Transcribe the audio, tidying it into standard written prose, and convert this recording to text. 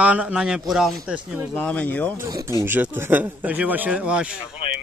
Já na něm podám trestní oznámení, jo? Můžete. Takže váš.